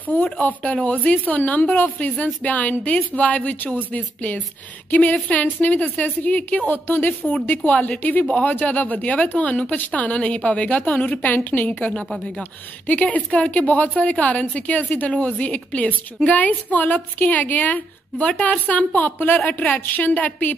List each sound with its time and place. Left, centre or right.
0.1 s a woman's voice: left
6.7 s a woman's voice: left
11.7 s a woman's voice: left
12.8 s a woman's voice: left
18.9 s a woman's voice: left